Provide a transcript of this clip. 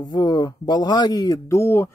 в Болгарии до